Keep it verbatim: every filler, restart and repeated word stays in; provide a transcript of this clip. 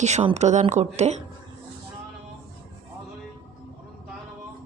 সম্প্রদান করতে।